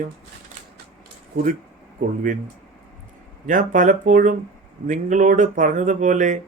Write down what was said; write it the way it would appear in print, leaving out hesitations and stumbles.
കുറിക്കൊള്ളുവിൻ. ഞാൻ പലപ്പോഴും നിങ്ങളോട് പറഞ്ഞതുപോലെ.